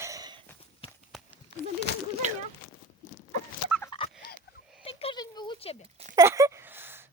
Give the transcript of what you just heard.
Zabieram korzenia. Ten korzeń był u ciebie.